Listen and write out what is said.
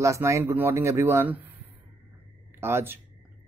Class 9, good morning everyone. आज।